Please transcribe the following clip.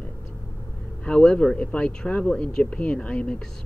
However, if I travel in Japan, I am